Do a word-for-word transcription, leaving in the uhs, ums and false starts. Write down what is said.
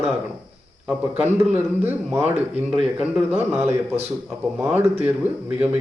ஆகணும். அப்போ கன்றுலேருந்து மாடு, இன்றைய கன்று தான் நாளைய பசு. அப்போ மாடு தேர்வு மிக மிக.